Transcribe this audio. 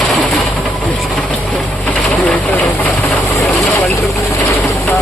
ಎಲ್ಲ.